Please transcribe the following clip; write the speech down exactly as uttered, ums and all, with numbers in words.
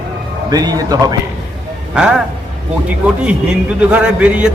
বেরিয়ে যেতে হবে। হ্যাঁ, কোটি কোটি হিন্দুদের ঘরে বেরিয়ে।